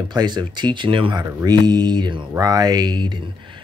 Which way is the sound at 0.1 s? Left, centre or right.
Centre.